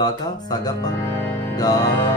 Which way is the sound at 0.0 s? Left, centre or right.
Centre.